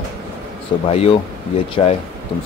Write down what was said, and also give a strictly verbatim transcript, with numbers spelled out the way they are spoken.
सो भाइयों, ये चाय तुम।